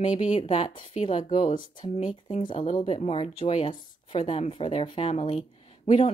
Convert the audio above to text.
Maybe that tefila goes to make things a little bit more joyous for them, for their family. We don't